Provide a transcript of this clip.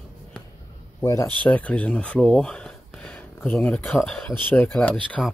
Where that circle is in the floor, because I'm going to cut a circle out of this car.